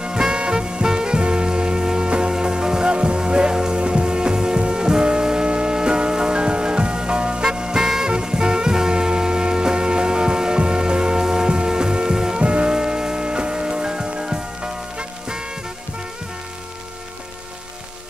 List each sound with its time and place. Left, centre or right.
0.0 s swing music: centre
8.1 s music: centre